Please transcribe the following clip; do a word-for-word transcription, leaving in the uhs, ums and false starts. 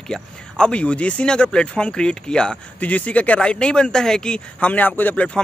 किया। अब यूजीसी ने अगर प्लेटफॉर्म क्रिएट किया तो यूजीसी का क्या राइट नहीं बनता है कि हमने आपको जब प्लेटफॉर्म